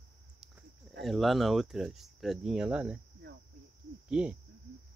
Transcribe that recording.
É lá na outra estradinha lá, né? Não, foi aqui. Aqui? Uhum.